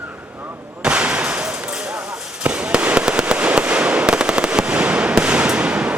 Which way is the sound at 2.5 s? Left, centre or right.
Centre.